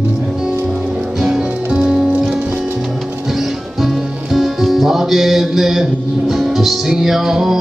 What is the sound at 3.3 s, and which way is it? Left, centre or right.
Speech, centre.